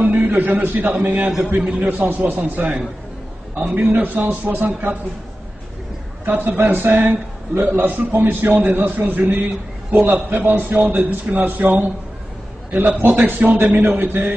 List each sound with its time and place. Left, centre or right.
0.3 s a man's voice: right
1.6 s a man's voice: right
1.9 s a man's voice: right
6.2 s a man's voice: right
12.7 s a man's voice: right